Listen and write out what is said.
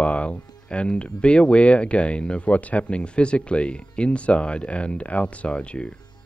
While, and be aware again of what's happening physically inside and outside you.